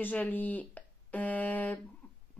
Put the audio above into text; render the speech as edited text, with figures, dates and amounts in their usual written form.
Jeżeli